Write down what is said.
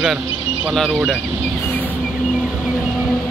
वाला रोड है।